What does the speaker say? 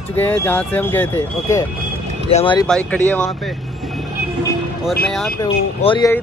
चुके हैं जहाँ से हम गए थे। ओके, ये हमारी बाइक खड़ी है वहाँ पे और मैं यहाँ पे हूँ। और यही।